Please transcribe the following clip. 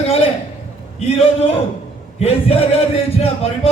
కాలే. ఈరోజు కేసీఆర్ గారు చేసిన పరిపాలన.